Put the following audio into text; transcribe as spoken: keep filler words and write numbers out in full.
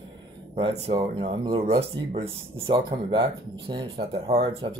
Right, so, you know, I'm a little rusty, but it's, it's all coming back. You understand? It's not that hard. It's not.